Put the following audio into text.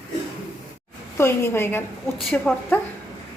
তৈরি হয়ে গেল উচ্ছে ভর্তা।